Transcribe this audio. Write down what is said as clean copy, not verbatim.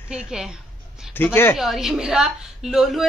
ठीक है। ठीक है। और ये मेरा लोलू।